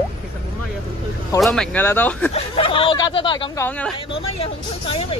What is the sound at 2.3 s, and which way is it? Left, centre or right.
Speech, centre.